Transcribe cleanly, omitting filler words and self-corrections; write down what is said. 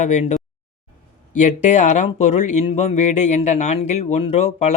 வேண்டும். 8. அறம், பொருள், இன்பம், வீடு என்ற நான்கில் ஒன்றோ பல.